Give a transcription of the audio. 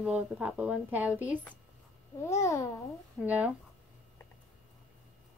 Roll up the Papa one. Can I have a piece? No. No?